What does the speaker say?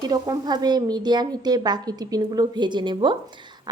এরকমভাবে মিডিয়াম হিটে বাকি টিফিনগুলো ভেজে নেব।